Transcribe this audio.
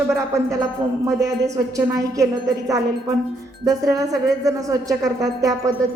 आपण त्याला मध्ये आधी स्वच्छ नाही केलं तरी चालेल, पण दसऱ्याला सगळेच जण स्वच्छ करतात त्या पद्धती.